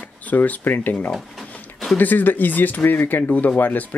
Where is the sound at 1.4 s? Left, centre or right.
Left.